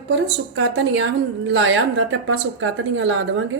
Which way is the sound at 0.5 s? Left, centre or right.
Right.